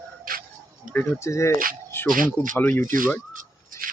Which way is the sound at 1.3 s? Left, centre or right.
Left.